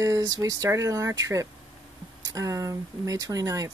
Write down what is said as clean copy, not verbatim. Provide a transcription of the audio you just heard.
We started on our trip May 29th.